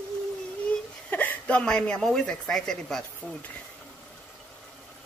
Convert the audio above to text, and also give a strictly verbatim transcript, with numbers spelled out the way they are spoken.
Don't mind me, I'm always excited about food.